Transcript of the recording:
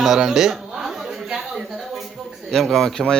ఉన్నారండి. ఏం కామాక్షమ్మ?